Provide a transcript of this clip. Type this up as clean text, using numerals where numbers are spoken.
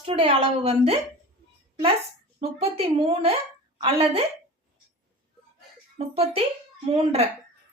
அளவு வந்து ப்ளஸ் 33 அல்லது 33.5.